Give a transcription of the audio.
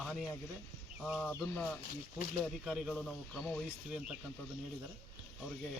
ಹಾನಿಯಾಗಿದೆ. ಅದನ್ನು ಈ ಕೂಡಲೇ ಅಧಿಕಾರಿಗಳು ನಾವು ಕ್ರಮ ವಹಿಸ್ತೀವಿ ಅಂತಕ್ಕಂಥದ್ದನ್ನು ಹೇಳಿದ್ದಾರೆ ಅವರಿಗೆ.